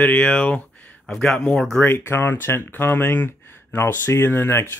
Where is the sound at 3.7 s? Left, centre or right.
Left.